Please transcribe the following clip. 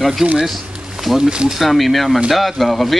ג'ומס, מאוד מפורסם מימי המנדט והערבים.